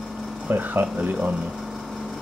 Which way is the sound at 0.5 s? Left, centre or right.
Right.